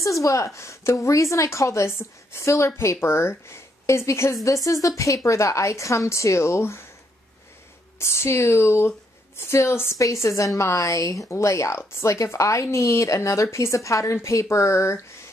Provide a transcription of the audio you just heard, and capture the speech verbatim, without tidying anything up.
This is what, the reason I call this filler paper is because this is the paper that I come to to fill spaces in my layouts. Like if I need another piece of pattern paper,